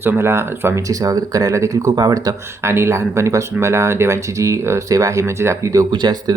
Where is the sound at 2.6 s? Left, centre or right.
Right.